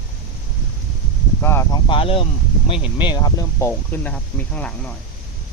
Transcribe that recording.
ก็ท้องฟ้าเริ่มไม่เห็นเมฆแล้วครับ เริ่มโปร่งขึ้นนะครับ มีข้างหลังหน่อย